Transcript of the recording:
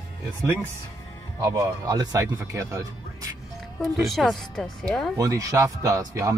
Ist links, aber alles seitenverkehrt halt. Und du schaffst das, ja? Und ich schaff das. Wir haben